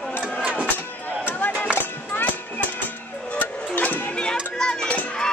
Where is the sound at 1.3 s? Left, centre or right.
Left.